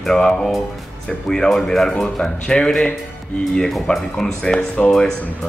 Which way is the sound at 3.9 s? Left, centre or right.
Left.